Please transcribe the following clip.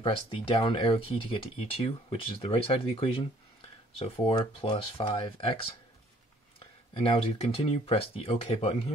Press the down arrow key to get to E2, which is the right side of the equation. So 4 plus 5x. And now to continue, press the OK button here.